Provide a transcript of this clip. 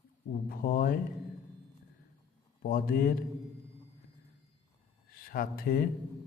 উভয় পদের সাথে।